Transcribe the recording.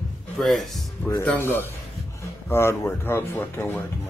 Prayers. Prayers. Thank God. Hard work, hard fucking work, man.